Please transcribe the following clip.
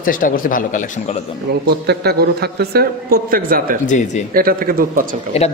চেষ্টা করছি ভালো কালেকশন করার জন্য। এবং প্রত্যেকটা গরু থাকতেছে প্রত্যেক জাতের। জি জি। এটা থেকে দুধ পাচ্ছেন কেমন? এটা।